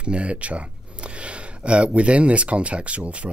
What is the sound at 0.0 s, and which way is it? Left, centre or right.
Speech, right.